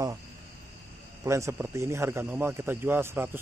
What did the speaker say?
Plan seperti ini harga normal kita jual 100.